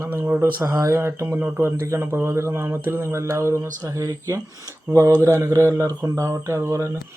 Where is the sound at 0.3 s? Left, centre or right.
Right.